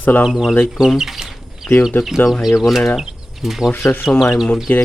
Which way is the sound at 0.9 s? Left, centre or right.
Centre.